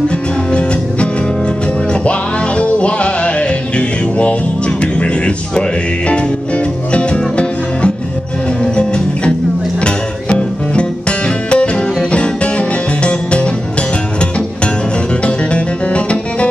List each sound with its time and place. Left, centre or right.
2.0 s music: left
15.2 s music: left